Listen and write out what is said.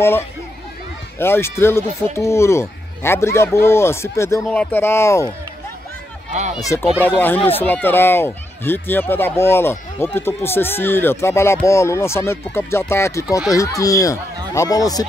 Bola é a estrela do futuro. A briga é boa, se perdeu no lateral. Vai ser cobrado o arremesso lateral. Ritinha pé da bola, optou por Cecília, trabalha a bola, o lançamento pro campo de ataque, corta Ritinha. A bola se